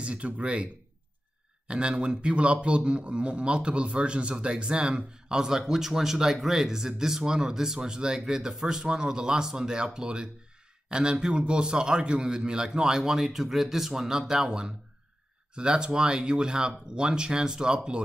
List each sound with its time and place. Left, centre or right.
0.0 s speech: right
1.7 s a man's voice: centre